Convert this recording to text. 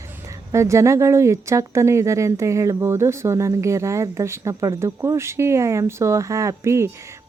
ಜನಗಳು ಹೆಚ್ಚಾಗ್ತಾನೆ ಇದ್ದಾರೆ ಅಂತ ಹೇಳ್ಬೋದು. ಸೊ ನನಗೆ ರಾಯರ ದರ್ಶನ ಪಡೆದು ಖುಷಿ. I am so happy.